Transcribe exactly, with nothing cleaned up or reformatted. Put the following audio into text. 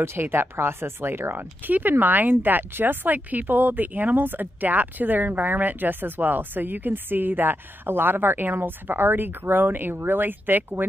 Rotate that process later on. Keep in mind that just like people, the animals adapt to their environment just as well. So you can see that a lot of our animals have already grown a really thick winter.